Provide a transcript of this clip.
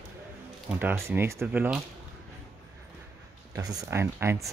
Und da ist die nächste Villa. Das ist ein